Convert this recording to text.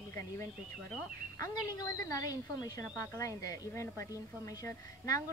உங்களுக்கு அந்த event page வரும். அங்கே நீங்கள் வந்து நிறைய இன்ஃபர்மேஷனை பார்க்கலாம். இந்த ஈவெண்ட்டை பற்றி இன்ஃபர்மேஷன் நாங்களும்.